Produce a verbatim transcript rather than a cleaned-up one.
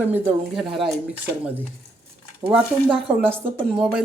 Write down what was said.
मी दळून घेणार आहे मिक्सरमध्ये. वाटून दाखवलं असतं पण मोबाईल.